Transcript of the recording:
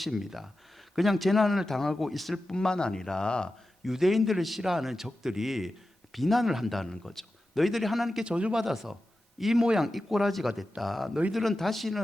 입니다. 그냥 재난을 당하고 있을 뿐만 아니라 유대인들을 싫어하는 적들이 비난을 한다는 거죠. 너희들이 하나님께 저주받아서 이 모양 이 꼬라지가 됐다. 너희들은 다시는